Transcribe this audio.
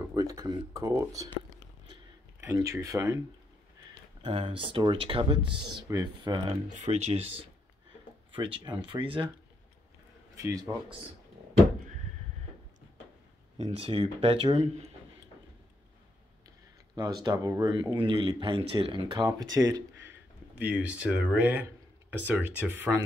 Woodcombe Court, entry phone, storage cupboards with fridge and freezer, fuse box. Into bedroom, large double room, all newly painted and carpeted, views to the rear, to front.